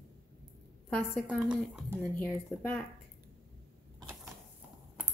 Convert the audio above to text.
Plastic on it, and then here's the back.